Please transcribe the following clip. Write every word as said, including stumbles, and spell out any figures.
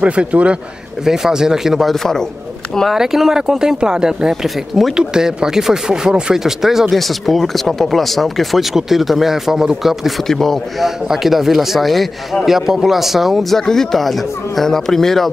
Prefeitura vem fazendo aqui no bairro do Farol. Uma área que não era contemplada, né, prefeito? Muito tempo. Aqui foi, foram feitas três audiências públicas com a população, porque foi discutido também a reforma do campo de futebol aqui da Vila Saem e a população desacreditada. Na primeira